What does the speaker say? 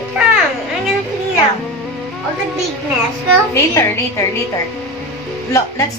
Come, I'm gonna clean up all the big mess. Later, later, later. Let's